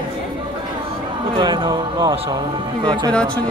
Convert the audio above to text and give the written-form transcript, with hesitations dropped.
Tutaj no vásár. Igen, karácsonyi.